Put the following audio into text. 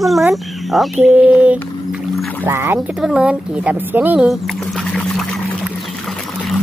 Teman-teman. Oke. Lanjut teman-teman, kita bersihkan ini.